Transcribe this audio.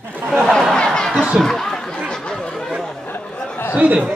Kusum. Suide.